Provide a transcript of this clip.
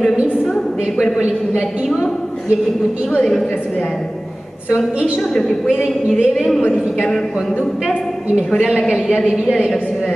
Compromiso del cuerpo legislativo y ejecutivo de nuestra ciudad. Son ellos los que pueden y deben modificar conductas y mejorar la calidad de vida de los ciudadanos.